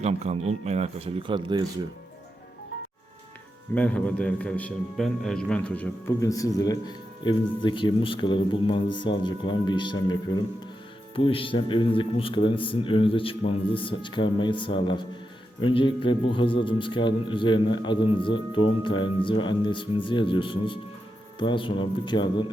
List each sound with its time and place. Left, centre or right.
0.0 s speech: right
3.8 s a man's voice: centre